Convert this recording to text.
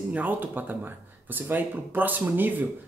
Em alto patamar. Você vai para o próximo nível.